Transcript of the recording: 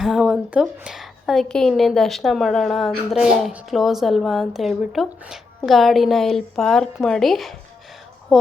ನಾವಂತೂ. ಅದಕ್ಕೆ ಇನ್ನೇನು ದರ್ಶನ ಮಾಡೋಣ ಅಂದರೆ ಕ್ಲೋಸ್ ಅಲ್ವಾ ಅಂತ ಹೇಳ್ಬಿಟ್ಟು ಗಾಡಿನ ಇಲ್ಲಿ ಪಾರ್ಕ್ ಮಾಡಿ.